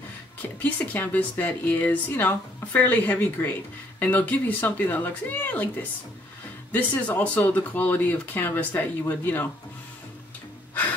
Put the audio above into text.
Piece of canvas that is, you know, a fairly heavy grade, and they'll give you something that looks like this. This is also the quality of canvas that you would, you know,